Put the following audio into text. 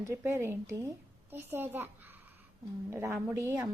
తండ్రి పేరేంటి? దశరథ. రాముడి.